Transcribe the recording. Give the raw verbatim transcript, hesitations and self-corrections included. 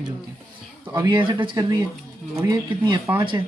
होती है। तो अब ये ऐसे टच कर रही है, अब ये कितनी है, पाँच है।